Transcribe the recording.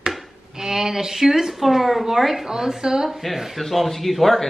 And shoes for work also. Yeah, just as long as she keeps working.